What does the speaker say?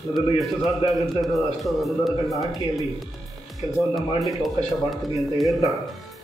ಅದನ್ನು ಎಷ್ಟು ಸಾಧ್ಯ ಆಗುತ್ತೆ ಅಷ್ಟು ಅನುದಾನಗಳನ್ನ ಹಾಕಿ ಅಲ್ಲಿ ಕೆಲಸವನ್ನು ಮಾಡಲಿಕ್ಕೆ ಅವಕಾಶ ಮಾಡ್ತೀನಿ ಅಂತ ಹೇಳ್ತಾ.